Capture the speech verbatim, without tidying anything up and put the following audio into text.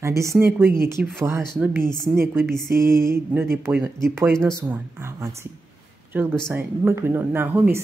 And the snake wey you dey keep for house no be snake wey be say no dey poison, the poisonous one. Ah, aunty, just go sign. Make we know now. Home is.